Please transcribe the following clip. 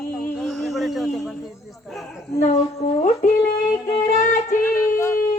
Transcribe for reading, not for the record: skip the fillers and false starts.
9 कोटी लेकराची.